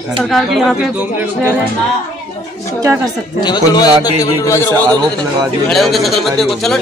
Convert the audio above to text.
सरकार के यहाँ पे रह रहे हैं, तो क्या कर सकते हैं। कुल मिला के ये जैसे आरोप लगा दिया।